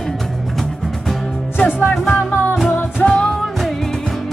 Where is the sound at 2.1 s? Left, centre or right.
Left.